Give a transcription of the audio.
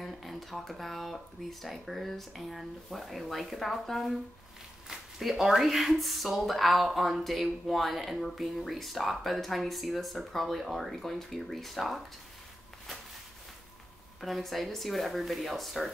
And talk about these diapers and what I like about them. They already had sold out on day one and were being restocked. By the time you see this, they're probably already going to be restocked. But I'm excited to see what everybody else starts.